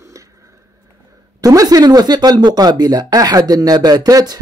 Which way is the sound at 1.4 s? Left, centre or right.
Right.